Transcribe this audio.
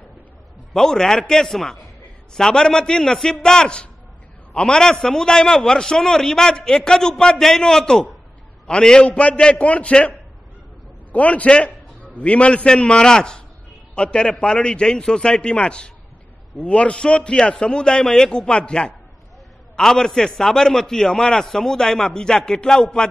બહુ રેર કેસમાં. સાબરમતી નસીબદાર છે. અમારા સમુદાયમાં વર્ષોનો રિવાજ એક જ ઉપાધ્યાયનો હતો, અને એ ઉપાધ્યાય કોણ છે? કોણ છે? વિમલસેન મહારાજ. અત્યારે પાલડી જૈન સોસાયટીમાં જ વર્ષોથી આ સમુદાયમાં એક ઉપાધ્યાય. આ વર્ષે સાબરમતી અમારા સમુદાયમાં બીજા કેટલા ઉપાધ્યાય?